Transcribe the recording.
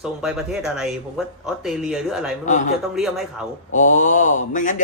ส่งไปประเทศอะไร ผมก็ออสเตรเลียหรืออะไรไม่รู้จะต้องเลี่ยมให้เขา อ๋อไม่งั้น